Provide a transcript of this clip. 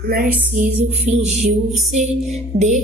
Narciso fingiu-se de.